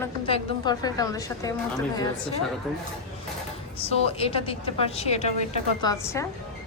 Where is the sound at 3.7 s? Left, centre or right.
Centre.